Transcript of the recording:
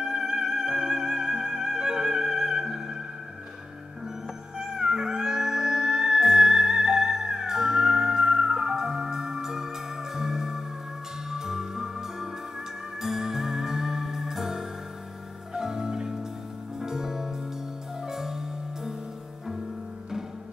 (no speech)